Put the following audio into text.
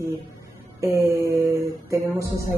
Tenemos esa